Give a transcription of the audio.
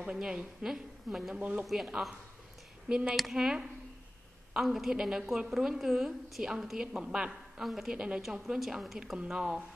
វិញហើយណាមិញនឹងបងលុបវាអត់អស់មានន័យថាអង្គធាតុដែលនៅគល់ព្រួញគឺជាអង្គធាតុបំបត្តិអង្គធាតុដែលនៅចុងព្រួញជាអង្គធាតុកំណ។